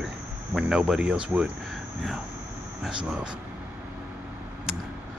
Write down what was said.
When nobody else would. Yeah, that's love.